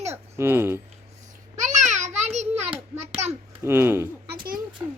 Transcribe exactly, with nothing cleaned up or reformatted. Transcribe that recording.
ఉమ్, మళ్ళా వాడినాడు మొత్తం. ఉమ్. అది.